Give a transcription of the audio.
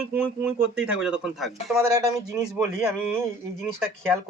কুঁই কুঁই করতেই থাকবে যতক্ষণ থাকবে। তোমাদের একটা আমি জিনিস বলি, আমি এই জিনিসটা খেয়াল।